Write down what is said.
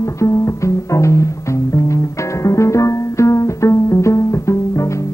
(no speech)